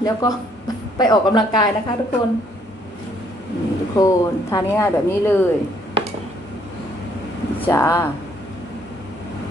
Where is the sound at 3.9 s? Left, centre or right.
Centre.